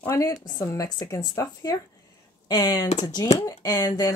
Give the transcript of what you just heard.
On it, some Mexican stuff here, and Tajín. And then